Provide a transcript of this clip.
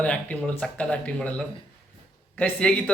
Acting ಮಾಡೋದು, ಸಕ್ಕತ್ acting ಮಾಡಲ್ಲ. ಗೈಸ್, ಹೇಗಿತ್ತು?